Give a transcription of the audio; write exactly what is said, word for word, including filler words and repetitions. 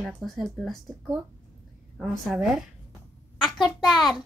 La cosa del plástico. Vamos a ver. A cortar.